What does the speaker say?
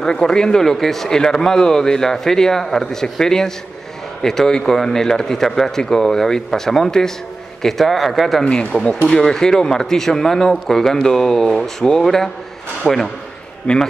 Recorriendo lo que es el armado de la feria Artist Experience, estoy con el artista plástico David Pasamontes, que está acá también como Julio Vejero, martillo en mano, colgando su obra. Bueno, me imagino.